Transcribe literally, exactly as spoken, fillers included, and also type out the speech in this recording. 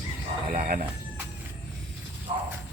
Wala ka na.